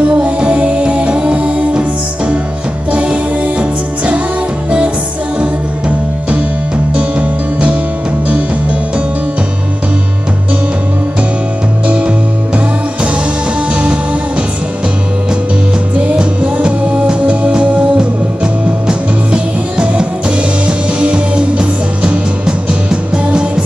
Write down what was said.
Away and playing into darkness on. My heart started glowing, feel it inside. Now it's